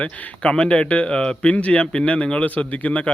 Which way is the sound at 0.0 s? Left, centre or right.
Left.